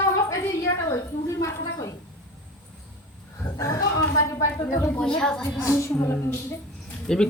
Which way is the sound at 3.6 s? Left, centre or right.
Left.